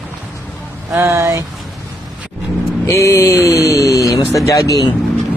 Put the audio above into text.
Hi. Eh, musta jogging?